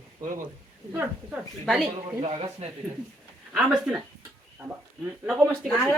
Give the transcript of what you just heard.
बरोबर. सोड, सोड. बाली. बरोबर, जागाच नाही त्याच्यात. हा, मस्ती नाही. थांबा. नको मस्ती करू.